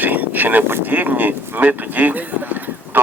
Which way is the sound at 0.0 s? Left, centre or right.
Right.